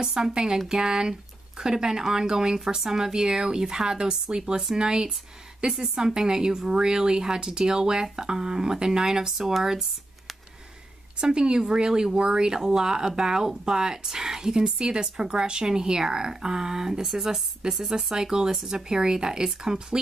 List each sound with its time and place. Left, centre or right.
0.0 s speech: centre
0.3 s a woman's voice: right
9.4 s speech: centre
11.1 s speech: right